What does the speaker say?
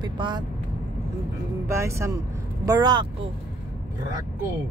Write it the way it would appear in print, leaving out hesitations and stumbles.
Pot. Buy some barako. Barako.